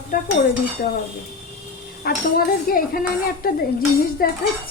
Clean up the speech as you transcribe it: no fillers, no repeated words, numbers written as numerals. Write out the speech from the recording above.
করে দিতে হবে। আর তোমাদেরকে এখানে আমি একটা জিনিস দেখাচ্ছি।